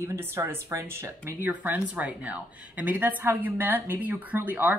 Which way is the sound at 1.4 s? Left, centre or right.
Right.